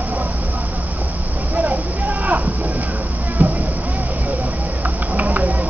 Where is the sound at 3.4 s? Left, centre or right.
Right.